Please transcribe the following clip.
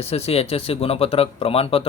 SSC HSC गुणपत्रक, प्रमाणपत्र.